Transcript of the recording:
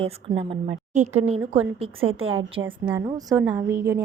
చేసుకున్నాం అనమాట. ఇక్కడ నేను కొన్ని పిక్స్ అయితే యాడ్ చేస్తున్నాను. సో నా వీడియోని.